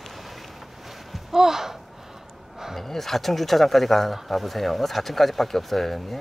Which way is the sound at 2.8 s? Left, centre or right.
Centre.